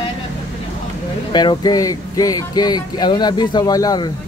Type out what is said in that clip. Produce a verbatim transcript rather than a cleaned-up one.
Pero qué, qué, qué, ¿a dónde has visto bailar?